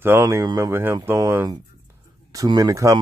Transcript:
So I don't even remember him throwing too many combinations.